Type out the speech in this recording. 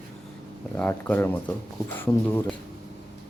Art করার মতো, খুব সুন্দর।